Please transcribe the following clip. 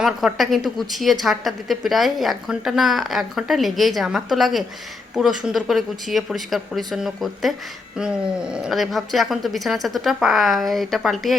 আমার ঘরটা কিন্তু গুছিয়ে ঝাড়টা দিতে প্রায় 1 ঘন্টা না 1 ঘন্টা লেগেই যায়, আমার তো লাগে পুরো সুন্দর করে গুছিয়ে পরিষ্কার পরিচ্ছন্ন করতে। আরে ভাবছি এখন তো বিছানা চাদরটা এটা পাল্টিয়ে।